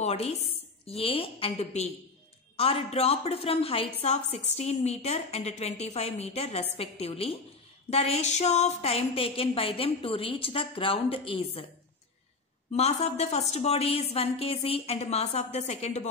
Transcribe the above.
Bodies A and B are dropped from heights of 16 meter and 25 meter respectively. The ratio of time taken by them to reach the ground is: mass of the first body is 1 kg and mass of the second